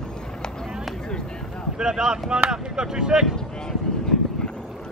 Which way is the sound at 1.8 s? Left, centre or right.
Right.